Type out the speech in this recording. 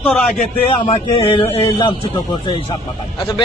আগেতে আমাকে এই লাঞ্ছিত করছে এই সাত মাথায়। আচ্ছা।